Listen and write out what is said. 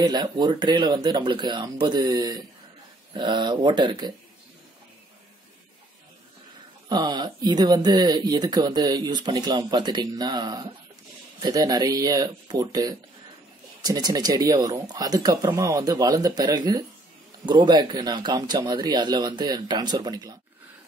ஒரு ட்ரேல வந்து நம்மளுக்கு 50 ஓட்டை இருக்கு. இது வந்து எதுக்கு வந்து யூஸ் பண்ணிக்கலாம் பார்த்துட்டிங்கன்னா, விதை நிறைய போட்டு சின்ன சின்ன செடியாக வரும். அதுக்கப்புறமா வந்து வளர்ந்த பிறகு க்ரோ பேக் நான் காமிச்ச மாதிரி அதில் வந்து டிரான்ஸ்ஃபர் பண்ணிக்கலாம்.